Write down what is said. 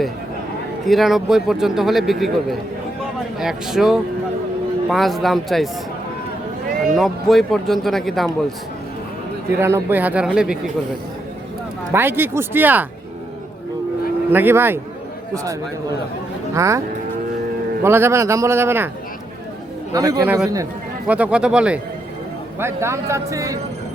93 পর্যন্ত হলে বিক্রি করবে। 105 দাম চাইছে, আর 90 পর্যন্ত নাকি দাম বলছে। 93,000 হলে বিক্রি করবেন। ভাই কি কুষ্টিয়া নাকি ভাই? হ্যাঁ, বলা যাবে না, দাম বলা যাবে না। কত কত বলে? ভাই, দাম চাচ্ছি।